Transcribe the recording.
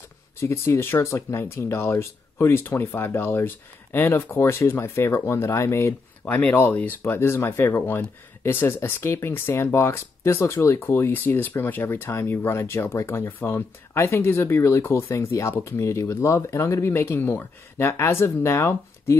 So you can see the shirt's like $19, hoodie's $25, and of course, here's my favorite one that I made. Well, I made all of these, but this is my favorite one. It says Escaping Sandbox. This looks really cool. You see this pretty much every time you run a jailbreak on your phone. I think these would be really cool things the Apple community would love, and I'm going to be making more. Now, as of now, these